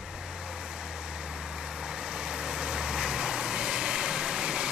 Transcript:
(no speech)